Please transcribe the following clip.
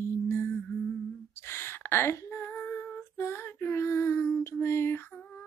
Knows. I love the ground where.